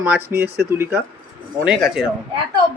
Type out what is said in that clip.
মাছ নিয়ে এসছে তুলিকা, অনেক আছে এরকম। এত।